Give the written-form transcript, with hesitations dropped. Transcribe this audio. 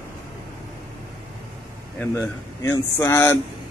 And the inside